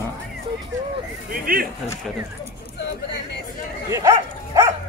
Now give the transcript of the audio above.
开始学的。